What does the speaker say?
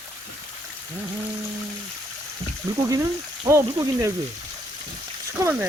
물고기는? 물고기 있네, 여기. 시커먼네.